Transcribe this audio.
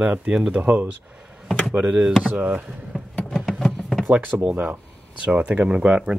At the end of the hose, but it is flexible now. So I think I'm going to go out and rinse.